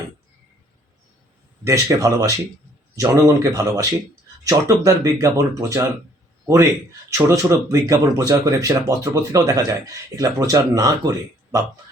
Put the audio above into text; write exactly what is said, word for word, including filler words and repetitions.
দেশকে ভালোবাসি, জনগণকে ভালোবাসি। চটকদার বিজ্ঞাপন প্রচার করে, ছোট ছোট বিজ্ঞাপন প্রচার করে, সেটা পত্রপত্রিকাও দেখা যায়, এগুলা প্রচার না করে বা।